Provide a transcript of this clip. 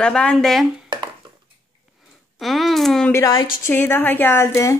Sıra bende. Bir ayçiçeği daha geldi.